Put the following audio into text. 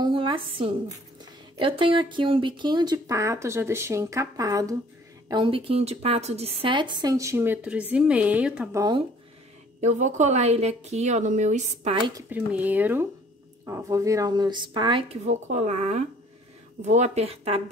O lacinho. Eu tenho aqui um biquinho de pato, já deixei encapado. É um biquinho de pato de 7,5 centímetros, tá bom? Eu vou colar ele aqui, ó, no meu spike primeiro. Ó, vou virar o meu spike, vou colar, vou apertar.